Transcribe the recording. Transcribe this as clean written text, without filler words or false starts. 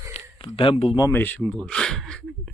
Ben bulmam, eşim bulur.